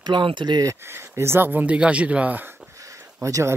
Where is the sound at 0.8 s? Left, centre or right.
Right.